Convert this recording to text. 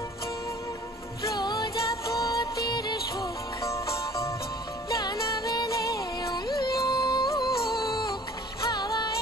প্রজাপতির সুখ ডানা মেলে উন্মুখ হাওয়ায়।